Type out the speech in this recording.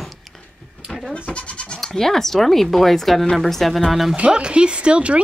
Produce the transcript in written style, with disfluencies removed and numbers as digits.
Yeah, Stormy Boy's got a number 7 on him. Look, he's still drinking.